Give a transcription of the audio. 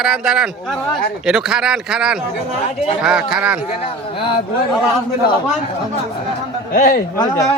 দাঁড়ান দাঁড়ান, একটু খাড়ান খাড়ান, হ্যাঁ খাড়ান।